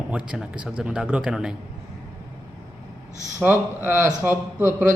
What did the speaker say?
হচ্ছে না? কৃষকদের মধ্যে আগ্রহ কেন নেই? সব।